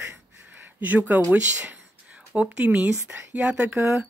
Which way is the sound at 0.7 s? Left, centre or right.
Right.